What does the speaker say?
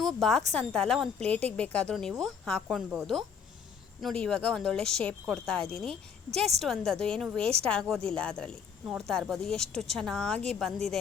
ನೀವು ಬಾಕ್ಸ್ ಅಂತಲ್ಲ, ಒಂದು ಪ್ಲೇಟಿಗೆ ಬೇಕಾದರೂ ನೀವು ಹಾಕ್ಕೊಳ್ಬೋದು. ನೋಡಿ, ಇವಾಗ ಒಂದೊಳ್ಳೆ ಶೇಪ್ ಕೊಡ್ತಾ ಇದ್ದೀನಿ. ಜಸ್ಟ್ ಒಂದದು ಏನು ವೇಸ್ಟ್ ಆಗೋದಿಲ್ಲ ಅದರಲ್ಲಿ. ನೋಡ್ತಾ ಇರ್ಬೋದು ಎಷ್ಟು ಚೆನ್ನಾಗಿ ಬಂದಿದೆ.